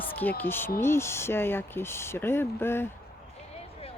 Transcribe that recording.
Jakieś misie, jakieś ryby.